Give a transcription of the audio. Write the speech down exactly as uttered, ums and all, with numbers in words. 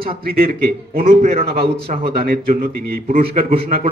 ছাত্রীদেরকে অনুপ্রেরণা বা উৎসাহ দানের জন্য তিনি এই পুরস্কার ঘোষণা।